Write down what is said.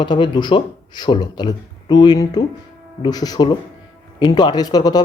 কত হবে? 216। তাহলে 2 ইন্টু 216 ইন্টু 8-এর স্কোয়ার কত হবে?